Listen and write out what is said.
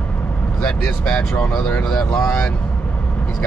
Because that dispatcher on the other end of that line, he's got